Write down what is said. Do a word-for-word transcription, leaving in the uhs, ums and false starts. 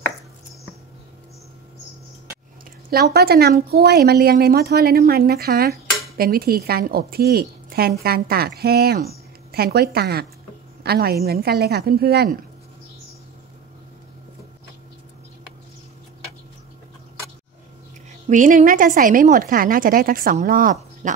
เราก็จะนำกล้วยมาเรียงในหม้อทอดและน้ำมันนะคะเป็นวิธีการอบที่แทนการตากแห้งแทนกล้วยตาก อร่อยเหมือนกันเลยค่ะเพื่อนๆ หวีหนึ่งน่าจะใส่ไม่หมดค่ะน่าจะได้สักสองรอบเรา